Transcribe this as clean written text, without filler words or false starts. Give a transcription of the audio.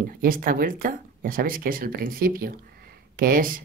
Y esta vuelta ya sabéis que es el principio, que es